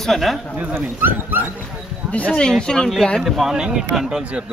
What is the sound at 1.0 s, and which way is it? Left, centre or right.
Speech, right.